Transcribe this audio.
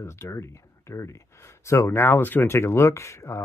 It's dirty, dirty. So now let's go and take a look.